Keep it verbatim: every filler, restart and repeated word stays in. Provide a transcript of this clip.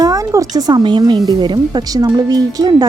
കുറച്ച് സമയം വേണ്ടി വരും. പക്ഷെ നമ്മൾ വീട്ടിലുണ്ടാ.